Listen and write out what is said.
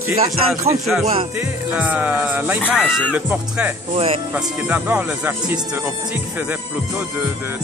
Et Qui va un cran plus loin. J'ai ajouté l'image, le portrait. Ouais. Parce que d'abord, les artistes optiques faisaient plutôt de